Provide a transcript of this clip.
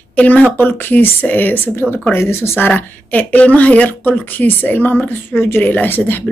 Ilmaha qolkiisa ee sawirada kor idiin soo saara, ilmaha yar qolkiisa, ilmaha markaas wuxuu jiray ilaa 3.